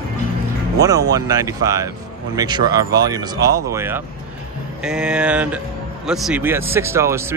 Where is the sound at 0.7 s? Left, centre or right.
Centre.